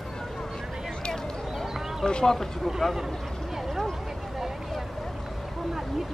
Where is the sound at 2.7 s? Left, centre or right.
Centre.